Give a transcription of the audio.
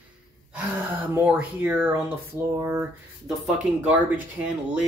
More here on the floor. The fucking garbage can lid.